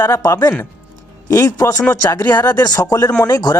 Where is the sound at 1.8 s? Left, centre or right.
Left.